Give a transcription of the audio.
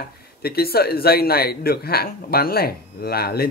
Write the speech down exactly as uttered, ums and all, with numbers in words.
Thì cái sợi dây này được hãng bán lẻ là lên.